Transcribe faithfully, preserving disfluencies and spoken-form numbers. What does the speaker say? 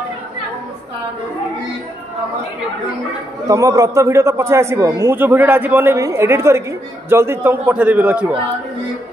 ତମ ବ୍ରତ ଭିଡ଼ିଓ ତ ପଛେ ଆସିବ, ମୁଁ ଯେଉଁ ଭିଡ଼ିଓଟା ଆଜି ବନେଇବି ଏଡ଼ିଟ୍ କରିକି ଜଲ୍ଦି ତମକୁ ପଠେଇଦେବି, ରଖିବ।